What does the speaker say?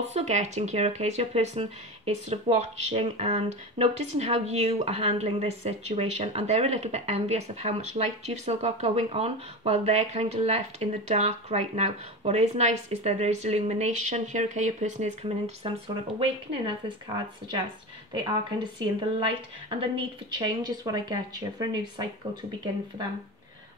Also getting here, okay, is your person is sort of watching and noticing how you are handling this situation, and they're a little bit envious of how much light you've still got going on while they're kind of left in the dark right now. What is nice is that there is illumination here, okay? Your person is coming into some sort of awakening, as this card suggests. They are kind of seeing the light, and the need for change is what I get here, for a new cycle to begin for them.